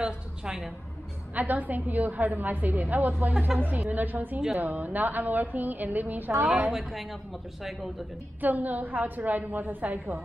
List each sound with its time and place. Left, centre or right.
1.3 s a woman's voice: right
6.4 s a woman's voice: right
6.7 s a woman's voice: centre
8.4 s a woman's voice: right